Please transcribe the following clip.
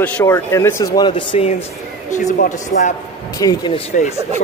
Short, and this is one of the scenes. She's about to slap cake in his face.